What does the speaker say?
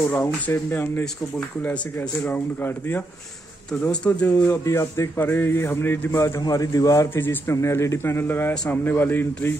Round shape में हमने इसको बिल्कुल ऐसे कैसे राउंड काट दिया। तो दोस्तों जो अभी आप देख पा रहे हो ये हमने हमारी दीवार थी जिसमें हमने LED panel लगाया। सामने वाली एंट्री।